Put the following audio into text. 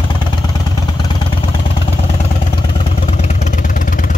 (no speech)